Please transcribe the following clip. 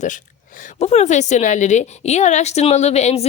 Bu profesyonelleri iyi araştırmalı ve.